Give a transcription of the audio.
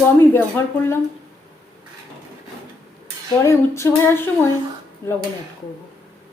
কমই ব্যবহার করলাম, পরে উচ্ছে ভাজার সময় লবণ অ্যাড করব।